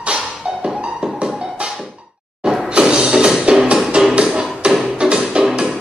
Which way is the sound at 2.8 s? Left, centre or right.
Centre.